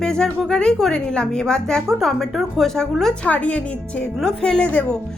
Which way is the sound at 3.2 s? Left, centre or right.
Left.